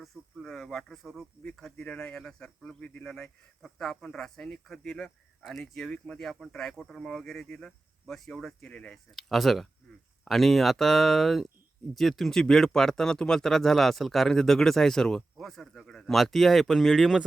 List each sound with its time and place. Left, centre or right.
0.0 s speech: centre
1.7 s speech: centre
2.8 s speech: left
3.1 s speech: centre
9.1 s speech: centre